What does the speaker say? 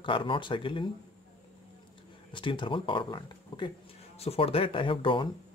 Carnot cycle in steam thermal power plant. Okay, so for that I have drawn